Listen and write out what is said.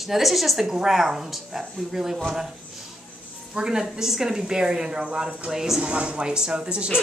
Now this is just the ground that we really want to, this is going to be buried under a lot of glaze and a lot of white, so this is just